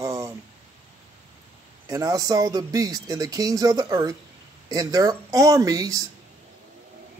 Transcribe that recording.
And I saw the beast and the kings of the earth and their armies.